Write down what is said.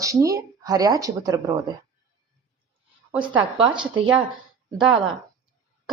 Смачні гарячі бутерброди. Ось так, бачите, я дала.